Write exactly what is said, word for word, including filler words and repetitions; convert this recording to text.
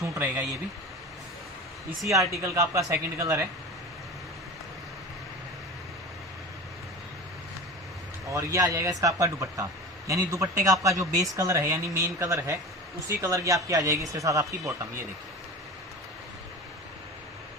Suit रहेगा ये भी। इसी आर्टिकल का आपका सेकंड कलर है। और ये आ जाएगा इसका आपका दुपट्टा, यानी दुपट्टे का आपका जो बेस कलर है यानी मेन कलर है उसी कलर की आपकी आ जाएगी इसके साथ आपकी बॉटम। ये देखिए।